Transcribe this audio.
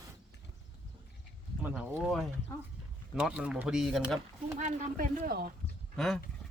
มันหาโอ้ย เอ้า น็อตมันบ่พอดีกันครับ ลุงพันธุ์ทำเป็นด้วยเหรอ ฮะ